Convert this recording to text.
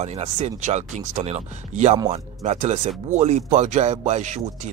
In a central Kingston, you know. Yeah, man. Me I tell you, say, whole heap of drive-by shooting.